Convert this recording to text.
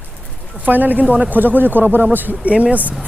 Finally কিন্তু অনেক খোঁজাখুঁজি করার পরে আমরা সেই MS।